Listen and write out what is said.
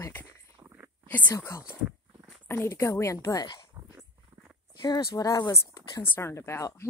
It's so cold. I need to go in, but here's what I was concerned about.